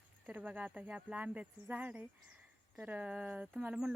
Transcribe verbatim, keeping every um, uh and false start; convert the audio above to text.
तर बघा, आता हे आपलं आंब्याचं झाड आहे. तर अं, तुम्हाला म्हणलं.